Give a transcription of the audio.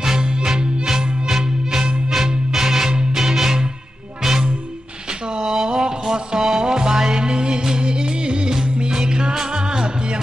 สคสใบนี้มีค่าเพียง